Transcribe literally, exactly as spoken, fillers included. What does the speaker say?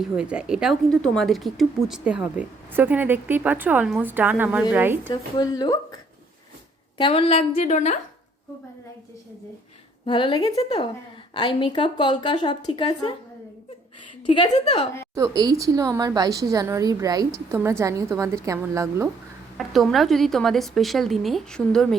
হয়ে যায়। এটাও কিন্তু তোমাদেরকে একটু বুঝতে হবে। সো এখানে দেখতেই পাচ্ছ, অলমোস্ট ডান আমার bride. The full look. কেমন লাগছে ডোনা? খুব ভালো লাগছে সেজে। ভালো লেগেছে তো? আই মেকআপ, কলকা সব ঠিক আছে? ঠিক আছে তো? তো এই ছিল আমার বাইশে জানুয়ারির ব্রাইড। তোমরা জানিও তোমাদের কেমন লাগলো। আর তোমরাও যদি তোমাদের স্পেশাল দিনে সুন্দর।